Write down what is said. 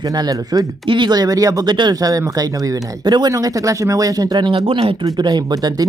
A los suyos. Y digo debería porque todos sabemos que ahí no vive nadie. Pero bueno, en esta clase me voy a centrar en algunas estructuras importantes.